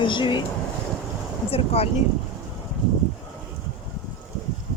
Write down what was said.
Живі, дзеркальні.